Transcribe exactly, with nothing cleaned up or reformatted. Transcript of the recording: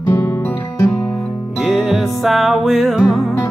Yes, I will.